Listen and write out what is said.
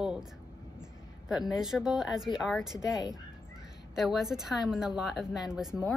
Old. But miserable as we are today, there was a time when the lot of men was more